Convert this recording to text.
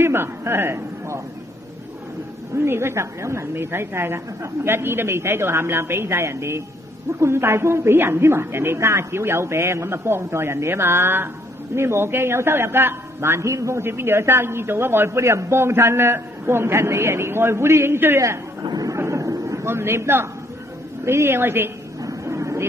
添啊！哦，咁你嗰10兩銀未使晒㗎？一啲都未使到，冚唪唥俾晒人哋。乜咁大方俾人添啊？人哋家小有病，咁啊幫助人哋啊嘛。你磨鏡有收入㗎，漫天風雪邊度有生意做啊？外父你又唔幫襯啦，幫襯你啊，連外父都影衰啊！我唔理咁多，俾啲嘢我食。你。